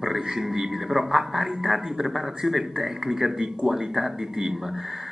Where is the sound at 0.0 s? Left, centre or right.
Centre.